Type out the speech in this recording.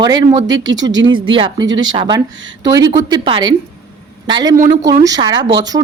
ঘরের মধ্যে কিছু জিনিস দিয়ে আপনি যদি সাবান তৈরি করতে পারেন, তাহলে মনে করুন সারা বছর।